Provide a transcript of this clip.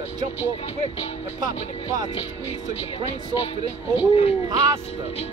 Jump off quick and pop in the quads and squeeze so your brain softer than over pasta.